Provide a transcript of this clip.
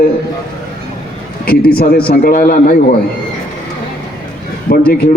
ખેતી સાથે સંકળાયેલા નહીં હોય, પણ જે ખેડૂત